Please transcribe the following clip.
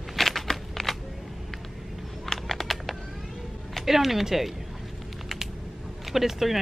It don't even tell you. But it's $3.99.